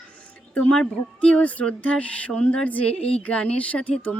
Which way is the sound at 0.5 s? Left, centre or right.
Left.